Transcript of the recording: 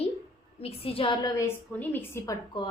Mixie జార్లో వేసుకుని mixie పట్టుకోవాలి.